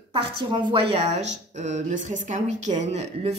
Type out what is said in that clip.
Partir en voyage, ne serait-ce qu'un week-end, le